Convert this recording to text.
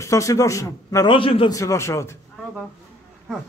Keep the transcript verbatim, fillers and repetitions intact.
Što si došao? Na rođendan si došao ovde? Pa da.